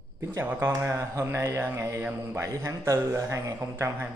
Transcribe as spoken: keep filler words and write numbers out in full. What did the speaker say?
Kính chào bà con, hôm nay ngày mùng bảy tháng tư hai nghìn không trăm hai mươi.